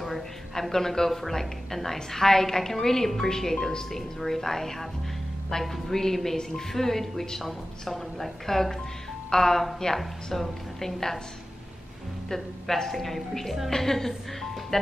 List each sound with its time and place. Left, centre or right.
0.0 s speech: centre
12.3 s speech: centre